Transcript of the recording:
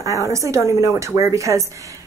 I honestly don't even know what to wear because